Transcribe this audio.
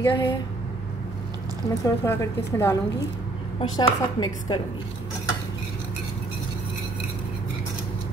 है। मैं थोड़ा थोड़ा करके इसमें डालूंगी और साथ साथ मिक्स करूंगी।